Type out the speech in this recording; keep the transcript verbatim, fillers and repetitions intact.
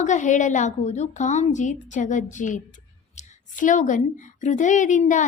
ಆಗ ಹೇಳಲಾಗುವುದು ಕಾಮ್ ಜೀತ್ ಜಗತ್ ಜೀತ್. ಸ್ಲೋಗನ್: ಹೃದಯದಿಂದ.